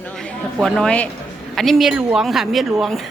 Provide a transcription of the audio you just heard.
ผัวน้อย อันนี้เมียหลวงค่ะ เมียหลวง